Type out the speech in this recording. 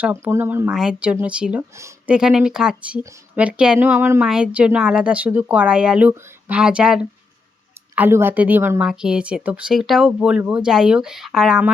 সম্পূর্ণ আমার মায়ের জন্য ছিল। তো এখানে আমি খাচ্ছি। এবার কেন আমার মায়ের জন্য আলাদা শুধু কড়াই আলু ভাজার আলু ভাতে দিয়ে আমার মা খেয়েছে, তো সেটাও বলবো। যাই হোক, আর আমার।